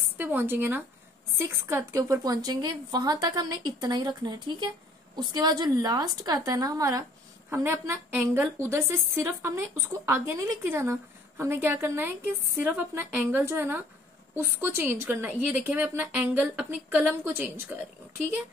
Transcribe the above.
पे पहुंचेंगे ना, 6 खत के ऊपर पहुंचेंगे, वहां तक हमने इतना ही रखना है, ठीक है। उसके बाद जो लास्ट का आता है ना हमारा, हमने अपना एंगल उधर से सिर्फ हमने उसको आगे नहीं लेके जाना, हमने क्या करना है कि सिर्फ अपना एंगल जो है ना उसको चेंज करना है। ये देखिए मैं अपना एंगल अपनी कलम को चेंज कर रही हूँ, ठीक है।